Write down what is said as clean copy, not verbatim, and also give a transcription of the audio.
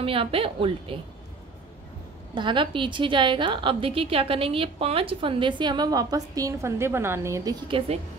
हम यहाँ पे उल्टे, धागा पीछे जाएगा। अब देखिए क्या करेंगे, ये 5 फंदे से हमें वापस 3 फंदे बनाने हैं। देखिए कैसे,